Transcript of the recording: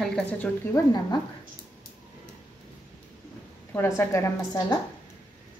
हल्का सा चुटकी भर नमक, थोड़ा सा गरम मसाला।